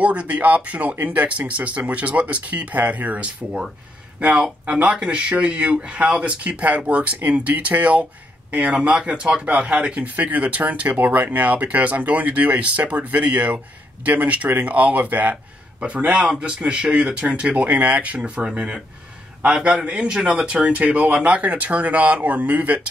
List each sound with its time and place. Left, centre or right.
0.0 s speech: right
5.0 s speech: right
18.2 s speech: centre